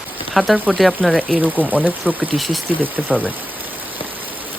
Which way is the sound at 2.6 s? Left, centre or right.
Right.